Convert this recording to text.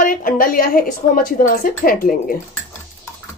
और एक अंडा लिया है, इसको हम अच्छी तरह से फेंट लेंगे।